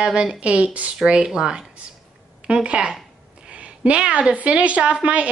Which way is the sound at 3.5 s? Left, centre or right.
Right.